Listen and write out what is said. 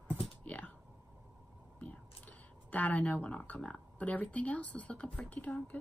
Yeah. Yeah. That I know will not come out. But everything else is looking pretty darn good.